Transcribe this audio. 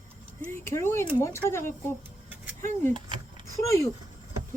에이, 결국에는 못 찾아갖고 한 풀어요.